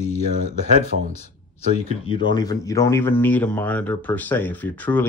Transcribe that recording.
the headphones. So you don't even need a monitor per se. If you're truly